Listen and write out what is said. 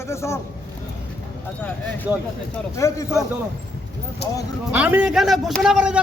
আমি এখানে ঘোষণা করে।